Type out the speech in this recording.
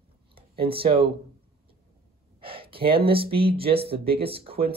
And so, can this be just the biggest